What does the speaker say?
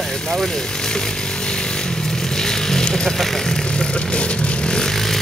Nee, nou niet.